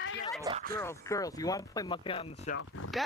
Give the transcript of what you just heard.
Girls, girls, girls, you want to play Monkey on the Shelf?